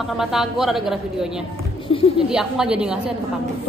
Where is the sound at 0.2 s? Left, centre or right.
Centre.